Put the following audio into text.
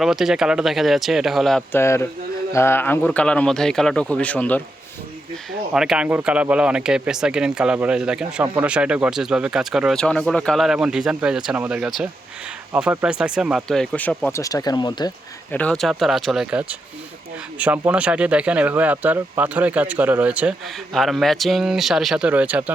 পরবর্তী যে কালারটা দেখা যাচ্ছে এটা হলো আপনার আঙ্গুর কালারের মধ্যে। এই কালারটাও খুবই সুন্দর। অনেকে আঙ্গুর কালার বলে, অনেকে পেস্তা গ্রিন কালার বলে। এই যে দেখেন সম্পূর্ণ শাড়িটা গর্জিয়াসভাবে কাজ করা রয়েছে। অনেকগুলো কালার এবং ডিজাইন পেয়ে যাচ্ছেন আমাদের কাছে। অফার প্রাইস থাকছে মাত্র 2150 টাকার মধ্যে। এটা হচ্ছে আপনার আঁচলের কাজ। সম্পূর্ণ শাড়ি দেখেন এভাবে আপনার পাথরের কাজ করা রয়েছে। আর ম্যাচিং শাড়ির সাথে রয়েছে আপনার।